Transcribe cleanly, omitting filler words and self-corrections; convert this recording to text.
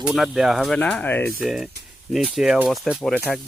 আর দেওয়া হবে না, এই যে নিচে অবস্থায় পড়ে থাকবে।